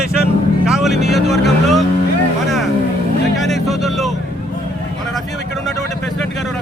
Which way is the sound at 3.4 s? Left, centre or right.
Centre.